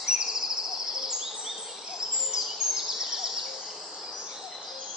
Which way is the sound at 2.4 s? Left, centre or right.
Centre.